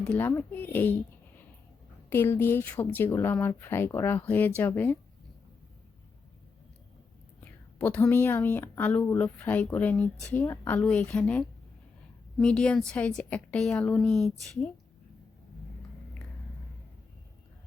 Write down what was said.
দিলাম। এই তেল দিয়েই সবজিগুলো আমার ফ্রাই করা হয়ে যাবে। প্রথমেই আমি আলুগুলো ফ্রাই করে নিচ্ছি। আলু এখানে মিডিয়াম সাইজ একটাই আলু নিয়েছি।